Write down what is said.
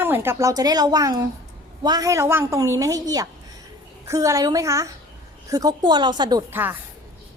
เหมือนกับเราจะได้ระวังว่าให้ระวังตรงนี้ไม่ให้เหยียบ คืออะไรรู้ไหมคะ คือเขากลัวเราสะดุดค่ะ